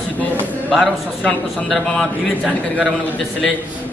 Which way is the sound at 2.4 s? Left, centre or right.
Centre.